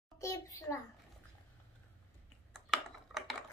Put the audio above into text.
بسرعة.